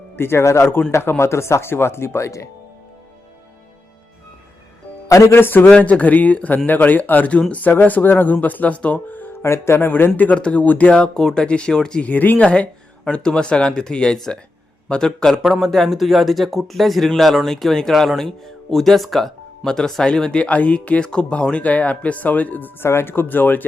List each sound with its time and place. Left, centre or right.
0.2 s speech: left
5.0 s speech: left
5.4 s speech: left
9.4 s speech: left
10.2 s speech: centre